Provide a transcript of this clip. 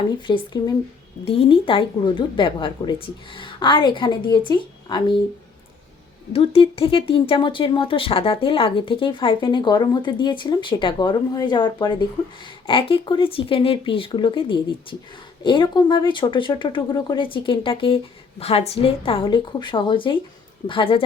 আমি fresh cream দিইনি, তাই গুঁড়ো দুধ ব্যবহার করেছি। আর এখানে দিয়েছি আমি 2 থেকে 3 চামচের মতো সাদা তেল। আগে থেকেই ফ্রাই প্যানে গরম হতে দিয়েছিলাম, সেটা গরম হয়ে যাওয়ার পরে দেখুন এক এক করে চিকেনের পিসগুলোকে দিয়ে দিচ্ছি। এরকমভাবে ছোট ছোট টুকরো করে চিকেনটাকে ভাজলে তাহলে খুব সহজেই ভাজা।